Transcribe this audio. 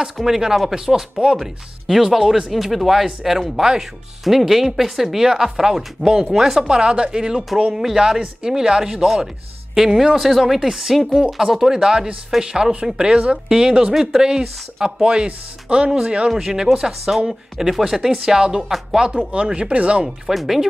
Como ele enganava pessoas pobres e os valores individuais eram baixos, ninguém percebia a fraude. Bom, com essa parada ele lucrou milhares e milhares de dólares. Em 1995, as autoridades fecharam sua empresa e em 2003, após anos e anos de negociação, ele foi sentenciado a 4 anos de prisão, que foi bem